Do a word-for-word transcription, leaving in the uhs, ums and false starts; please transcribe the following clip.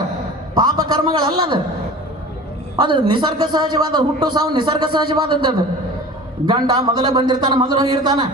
ಪಾಪ ಕರ್ಮಗಳಲ್ಲ ಅದು. ಅದು ನಿಸರ್ಗ ಸಹಜವಾದ ಹುಟ್ಟು ಸಾವು ನಿಸರ್ಗ ಸಹಜವಾದದ್ದು ಅದು. ಗಂಡ ಮೊದಲೇ ಬಂದಿರ್ತಾನೆ, ಮೊದಲು ಹೋಗಿರ್ತಾನೆ.